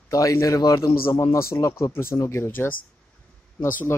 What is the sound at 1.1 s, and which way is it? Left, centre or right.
Speech, left.